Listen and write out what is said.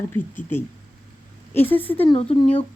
ভিত্তিতেই। এসএসসিতে নতুন নিয়োগ।